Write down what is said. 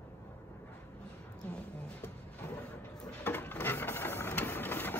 Oo.